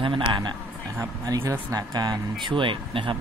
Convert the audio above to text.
ให้มันอ่านนะครับ อันนี้คือลักษณะการช่วยนะครับ